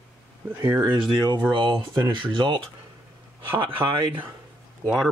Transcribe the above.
Here is the overall finished result. HOThide water